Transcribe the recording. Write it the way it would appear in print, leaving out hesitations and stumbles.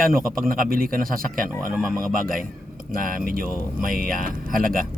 Ano, kapag nakabili ka ng sasakyan o ano man mga bagay na medyo may halaga.